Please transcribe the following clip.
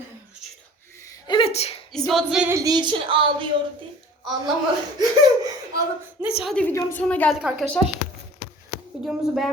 Evet. İsot yenildiği için ağlıyordu. Anlamadım. Aldım. Neyse, hadi videonun sonuna geldik arkadaşlar. Videomuzu beğen.